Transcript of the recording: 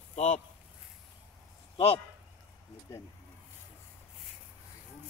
Stop. Stop. قدامي.